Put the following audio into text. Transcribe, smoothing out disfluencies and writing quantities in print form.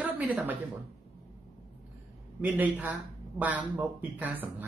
រិតមានន័យថាម៉េចទេបង? មានន័យថាបានមកពីការសម្លាប់។